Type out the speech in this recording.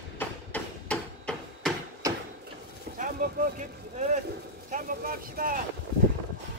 차 먹고 합시다.